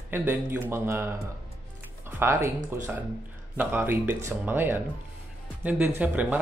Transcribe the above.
And then yung mga faring kung saan naka-rivets ang mga yan. And then siyempre,